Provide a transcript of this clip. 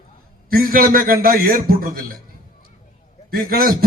திங்கட்கிழமை கண்டா ஏற்பட்டுறதில்லை. திங்கட்கிழமை.